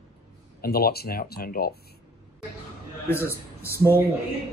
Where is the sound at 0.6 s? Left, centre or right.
Left.